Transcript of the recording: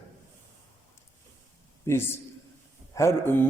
Biz her ümmet.